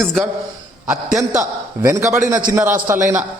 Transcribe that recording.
ఛత్తీస్గఢ్ అత్యంత వెనుకబడిన చిన్న రాష్ట్రాలైన.